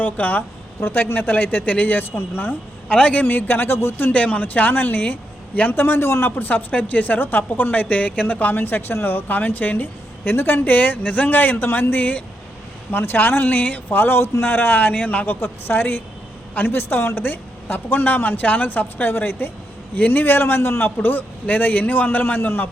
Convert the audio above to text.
ఒక కృతజ్ఞతలు అయితే తెలియజేసుకుంటున్నాను. అలాగే మీకు గనక గుర్తుంటే మన ఛానల్ని ఎంతమంది ఉన్నప్పుడు సబ్స్క్రైబ్ చేశారో తప్పకుండా అయితే కింద కామెంట్ సెక్షన్లో కామెంట్ చేయండి. ఎందుకంటే నిజంగా ఇంతమంది మన ఛానల్ని ఫాలో అవుతున్నారా అని నాకు ఒక్కొక్కసారి అనిపిస్తూ ఉంటుంది. తప్పకుండా మన ఛానల్ సబ్స్క్రైబర్ అయితే ఎన్ని వేల మంది ఉన్నప్పుడు లేదా ఎన్ని వందల మంది ఉన్నప్పుడు.